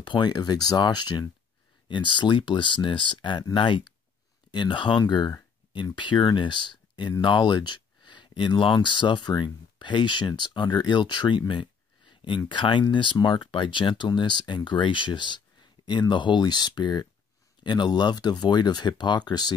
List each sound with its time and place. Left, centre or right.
0.0 s a sound: left
0.3 s speech: left
1.9 s speech: left
3.5 s speech: left
4.5 s speech: left
5.9 s speech: left